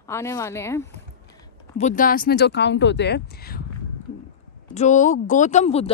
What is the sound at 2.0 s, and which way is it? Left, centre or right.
Speech, left.